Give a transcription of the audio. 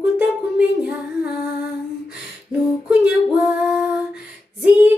Kutakumenya ni ukunyagwa.